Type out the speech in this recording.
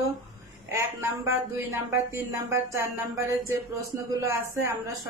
1 number, 2 number, 3 number, 4 নাম্বারের যে প্রশ্নগুলো আছে আমরা।